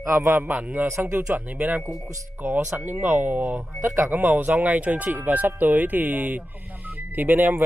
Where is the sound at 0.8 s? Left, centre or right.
Right.